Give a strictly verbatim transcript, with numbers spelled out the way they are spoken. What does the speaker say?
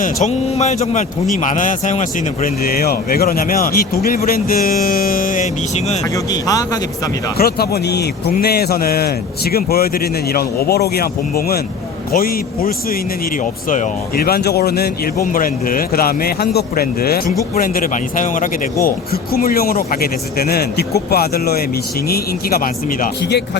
정말 정말 돈이 많아야 사용할 수 있는 브랜드예요. 왜 그러냐면 이 독일 브랜드의 미싱은 가격이 정확하게 비쌉니다. 그렇다 보니 국내에서는 지금 보여드리는 이런 오버록이랑 본봉은 거의 볼 수 있는 일이 없어요. 일반적으로는 일본 브랜드, 그 다음에 한국 브랜드, 중국 브랜드를 많이 사용을 하게 되고, 극후물용으로 가게 됐을 때는 디코프 아들러의 미싱이 인기가 많습니다. 기계.